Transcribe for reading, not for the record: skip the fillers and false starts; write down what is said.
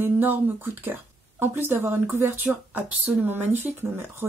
Énorme coup de cœur. En plus d'avoir une couverture absolument magnifique, non mais